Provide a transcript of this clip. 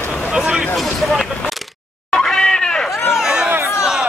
На сьогодні.